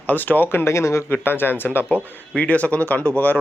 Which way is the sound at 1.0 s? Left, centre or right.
Left.